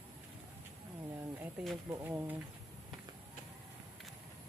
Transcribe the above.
Ayan, ito yung buong.